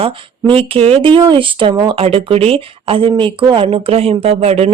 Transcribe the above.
మీకేదియో ఇష్టమో అడుగుడి, అది మీకు అనుగ్రహింపబడును.